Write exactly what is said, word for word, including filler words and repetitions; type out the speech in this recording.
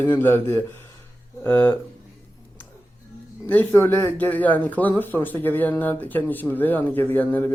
Beğenirler diye. Ee, neyse öyle yani klanız sonuçta gezegenler kendi içimizde yani gezegenlere.